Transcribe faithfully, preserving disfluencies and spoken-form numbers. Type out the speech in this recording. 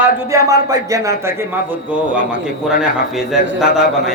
যদি আমার ভাগ্যে না থাকে মাবুদ গো, আমাকে কোরআনে হাফেজের দাদা বানায়।